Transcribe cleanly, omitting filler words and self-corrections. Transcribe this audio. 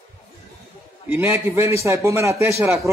Η νέα κυβέρνηση τα επόμενα 4 χρόνια.